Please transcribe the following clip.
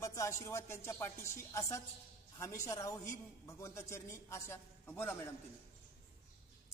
आशीर्वाद त्यांच्या पाठीशी असाच हमेशा राहो ही भगवंताचरणी आशा. बोला मॅडम तुम्ही.